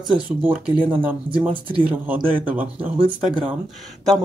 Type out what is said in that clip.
Процесс уборки Лена нам демонстрировала до этого в Инстаграм. Там